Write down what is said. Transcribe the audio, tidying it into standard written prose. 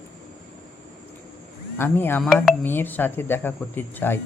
আমি আমার মেয়ের সাথে দেখা করতে চাই।